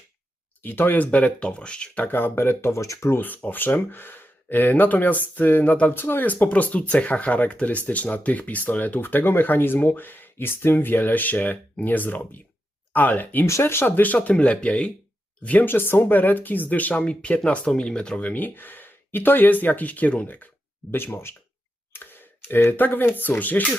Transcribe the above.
I to jest berettowość. Taka berettowość plus, owszem. Natomiast nadal to jest po prostu cecha charakterystyczna tych pistoletów, tego mechanizmu i z tym wiele się nie zrobi. Ale im szersza dysza, tym lepiej. Wiem, że są beretki z dyszami 15 mm i to jest jakiś kierunek. Być może. Tak więc cóż, jeśli